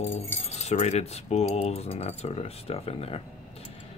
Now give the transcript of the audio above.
Serrated spools and that sort of stuff in there.